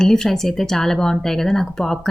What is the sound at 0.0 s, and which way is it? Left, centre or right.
A woman's voice, centre.